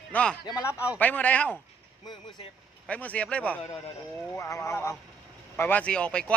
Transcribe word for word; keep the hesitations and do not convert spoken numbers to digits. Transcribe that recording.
เนาะ เดี๋ยวมารับเอา ไปเมื่อใดเฮา มือมือเสพ ไปเมื่อเสียบเลยบ่ โดยโดยโดย โอ้เอาเอาเอาไปว่าสิออกไปก่อน.